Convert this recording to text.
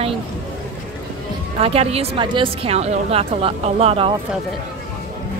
I got to use my discount. It'll knock a lot off of it.